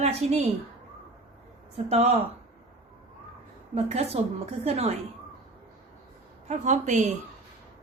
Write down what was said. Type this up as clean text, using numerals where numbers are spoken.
ราชินี สตอ มะเขือส้มมะเขือหน่อย ผักหอมเปรย์